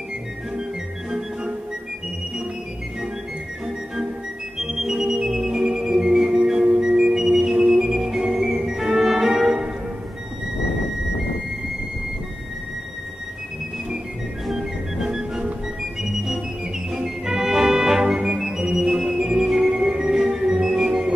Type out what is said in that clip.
(no speech)